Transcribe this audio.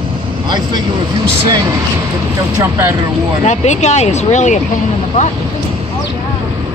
I figure if you sing, they'll jump out of the water. That big guy is really a pain in the butt. Oh, yeah.